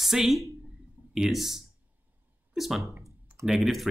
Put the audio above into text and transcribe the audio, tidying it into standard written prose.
C is this one, negative 3.